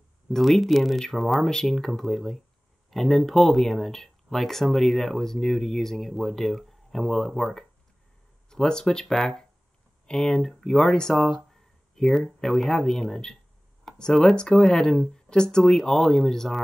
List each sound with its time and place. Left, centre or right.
0.3 s speech: centre
8.5 s speech: centre
10.3 s speech: centre